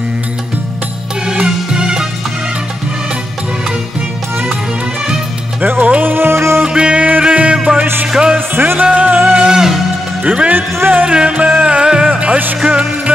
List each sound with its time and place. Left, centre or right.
1.2 s music: centre
5.6 s music: right
6.6 s music: right
7.8 s music: right
8.1 s music: centre
8.4 s music: right
8.8 s music: right
9.3 s music: centre
10.2 s speech: right
10.5 s speech: right
11.1 s music: right
12.2 s music: right
12.6 s music: right